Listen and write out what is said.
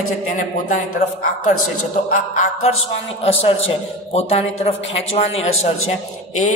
છે તેને પોતાની તરફ આકર્ષે છે. તો આ આકર્ષવાની અસર છે, પોતાની તરફ ખેંચવાની અસર છે, એ.